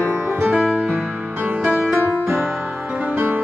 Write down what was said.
(no speech)